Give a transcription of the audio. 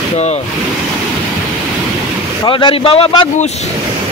Tuh. Kalau dari bawah bagus.